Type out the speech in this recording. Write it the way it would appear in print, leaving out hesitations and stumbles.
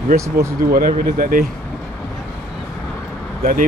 We're supposed to do whatever it is that they